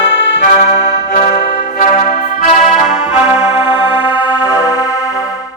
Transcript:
(no speech)